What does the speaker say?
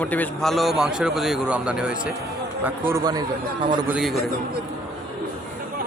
মোটামুটি বেশ ভালো মাংসের উপযোগী গরু আমদানি হয়েছে বা কোরবানির জন্য খামার উপযোগী গরু।